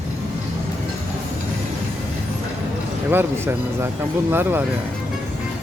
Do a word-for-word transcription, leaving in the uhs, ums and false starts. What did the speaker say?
E var mı sende zaten? Bunlar var yani.